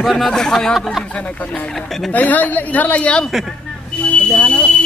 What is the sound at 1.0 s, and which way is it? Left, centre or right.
Speech, left.